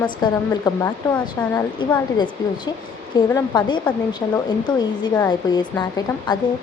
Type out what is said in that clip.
నమస్కారం, welcome back to our channel. ఇవాళ recipe వచ్చి కేవలం 10 నిమిషాల్లో ఎంతో ఈజీగా అయిపోయే స్నాక్ ఐటమ్, అదే.